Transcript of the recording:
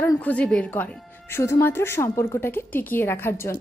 খুঁজে বের করে, শুধুমাত্র সম্পর্কটাকে টিকিয়ে রাখার জন্য।